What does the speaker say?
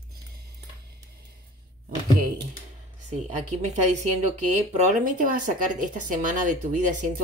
Ok, sí, aquí me está diciendo que probablemente vas a sacar esta semana de tu vida. Siento